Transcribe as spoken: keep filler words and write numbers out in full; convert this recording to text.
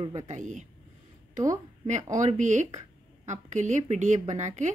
बताइए। तो मैं और भी एक आपके लिए P D F बना के।